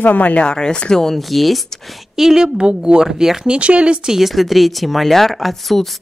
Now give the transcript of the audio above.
Моляра, если он есть, или бугор верхней челюсти, если третий моляр отсутствует.